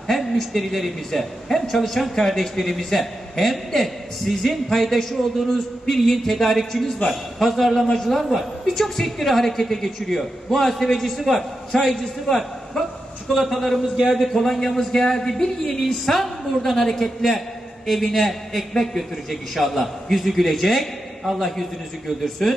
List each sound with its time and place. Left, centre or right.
0.0 s a sound: centre
0.5 s a man's voice: centre
11.9 s a man's voice: centre
13.3 s a man's voice: centre
17.8 s a man's voice: centre
19.5 s a man's voice: centre